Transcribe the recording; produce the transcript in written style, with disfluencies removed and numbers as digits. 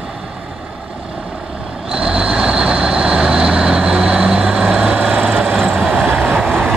(no speech)